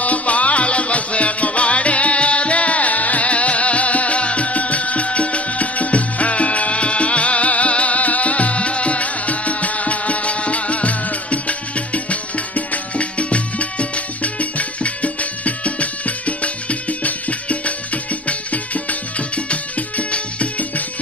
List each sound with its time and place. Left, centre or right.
0.0 s music: left